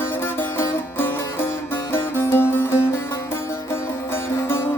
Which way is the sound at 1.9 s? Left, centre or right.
Left.